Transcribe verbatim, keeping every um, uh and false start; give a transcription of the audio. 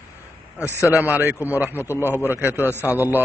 السلام عليكم ورحمة الله وبركاته، أسعد الله.